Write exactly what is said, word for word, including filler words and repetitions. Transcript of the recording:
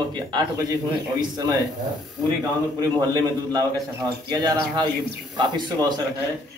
के आठ बजे हुए और इस समय पूरे गांव में, पूरे मोहल्ले में दूध लावा का चढ़ावा किया जा रहा है। ये काफ़ी शुभ अवसर है।